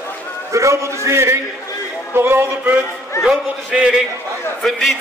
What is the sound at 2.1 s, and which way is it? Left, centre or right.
Speech, right.